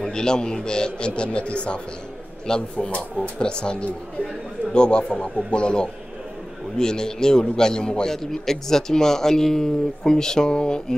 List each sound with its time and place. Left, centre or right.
0.0 s a man's voice: centre